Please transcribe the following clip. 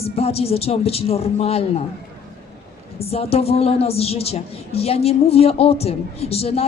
Bardziej zaczęłam być normalna, zadowolona z życia. Ja nie mówię o tym, że